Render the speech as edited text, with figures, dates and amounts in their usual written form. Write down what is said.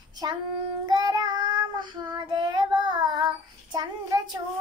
Shankara Mahadeva Chandrachud.